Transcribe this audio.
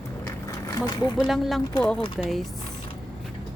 Magbubulang lang po ako, guys.